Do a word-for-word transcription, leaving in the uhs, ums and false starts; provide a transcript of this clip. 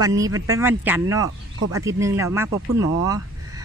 วันนี้เป็นเป็นวันจันทร์เนาะครบอาทิตย์หนึ่งแล้วมาพบคุณหมอ